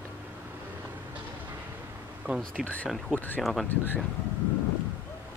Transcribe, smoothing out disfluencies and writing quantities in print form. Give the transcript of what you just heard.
Constitución, justo se llama Constitución.